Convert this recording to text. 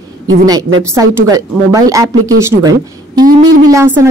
ഇതിനായി വെബ്സൈറ്റുകൾ, മൊബൈൽ ആപ്ലിക്കേഷനുകൾ, ഇമെയിൽ വിലാസങ്ങൾ.